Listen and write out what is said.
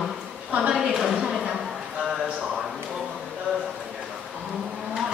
สอนตอนเด็กๆสอนวิชาอะไรจ๊ะ สอนพวกคอมพิวเตอร์สอนอะไรเงี้ยครับ อ๋อ